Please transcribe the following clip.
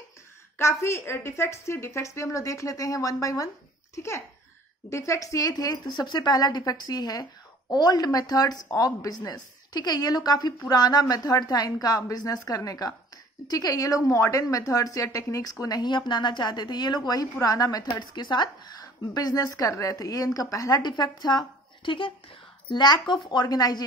काफ़ी डिफेक्ट्स थे, डिफेक्ट्स भी हम लोग देख लेते हैं one by one, ठीक है। डिफेक्ट्स ये थे, तो सबसे पहला डिफेक्ट्स ये है old methods of business, ठीक है। ये लोग काफ़ी पुराना मेथड था इनका बिजनेस करने का, ठीक है। ये लोग मॉडर्न मेथड्स या टेक्निक्स को नहीं अपनाना चाहते थे, ये लोग वही पुराना मेथड्स के साथ बिजनेस कर रहे थे, ये इनका पहला डिफेक्ट था, ठीक है। Lack of organisation.